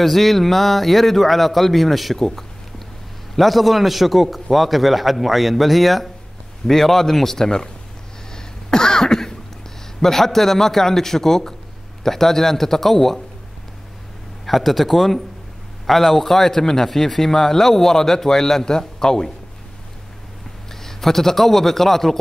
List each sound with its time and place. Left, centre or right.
0.0 s a man's voice: centre
3.3 s a man's voice: centre
6.7 s a man's voice: centre
8.4 s a sound: left
9.9 s a man's voice: centre
14.4 s a man's voice: centre; by 19.3 s left
20.8 s a man's voice: centre